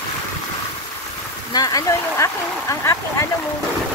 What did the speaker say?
Na ano yung aking ano mo.